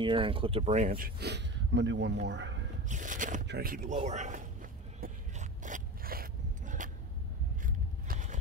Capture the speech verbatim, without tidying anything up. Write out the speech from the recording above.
The air and clipped a branch. I'm gonna do one more. Try to keep it lower.